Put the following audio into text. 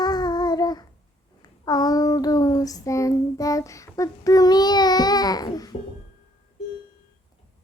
Aldım senden bıktım ya.